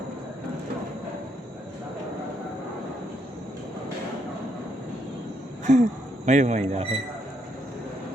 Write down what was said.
မိုက်တော့မိုက်တာ။